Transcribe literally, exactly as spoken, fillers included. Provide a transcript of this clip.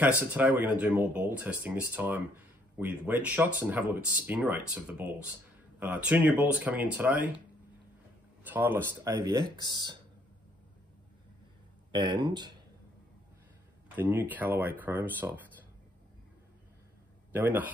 Okay, so today we're gonna do more ball testing, this time with wedge shots, and have a look at spin rates of the balls. Uh, two new balls coming in today, Titleist A V X and the new Callaway Chrome Soft. Now in the